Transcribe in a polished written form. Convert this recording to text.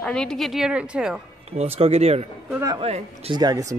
I need to get deodorant too. Well, let's go get deodorant. Go that way. She's got to get some.